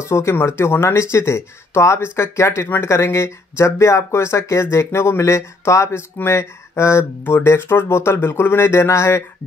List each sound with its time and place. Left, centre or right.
0.0 s speech: left